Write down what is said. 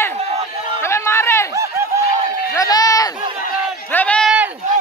Rebel मार रे, rebel rebel.